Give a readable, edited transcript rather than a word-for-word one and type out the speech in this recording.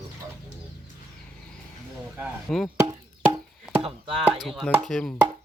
ทำตา ทุบหนังเค็ม